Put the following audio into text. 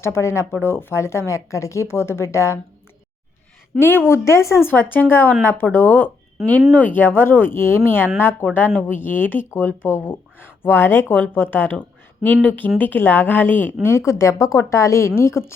కష్టపడినప్పుడు ఫలితం ఎక్కడికి పోదు బిడ్డ. నీ ఉద్దేశం స్వచ్ఛంగా ఉన్నప్పుడు నిన్ను ఎవరు ఏమి అన్నా కూడా నువ్వు ఏది కోల్పోవు, వారే కోల్పోతారు. నిన్ను కిందికి లాగాలి, నీకు దెబ్బ కొట్టాలి, నీకు.